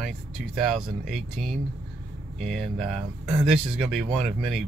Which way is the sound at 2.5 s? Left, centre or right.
Centre.